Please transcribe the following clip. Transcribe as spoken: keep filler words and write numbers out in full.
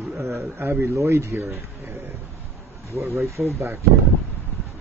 Uh, Abby Lloyd here, uh, right fullback here.